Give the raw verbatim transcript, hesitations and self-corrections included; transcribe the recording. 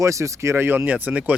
Косівський район. Ні, це не Косівський.